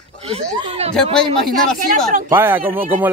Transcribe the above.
Se puede imaginar así, va. Vaya, como.